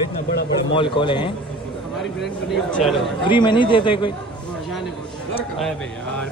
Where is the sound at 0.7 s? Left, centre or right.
Centre.